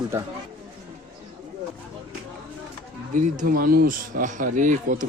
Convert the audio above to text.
বৃদ্ধ মানুষ, আহারে কত।